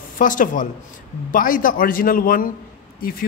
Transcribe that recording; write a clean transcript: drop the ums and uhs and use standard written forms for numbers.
First of all, buy the original one. If you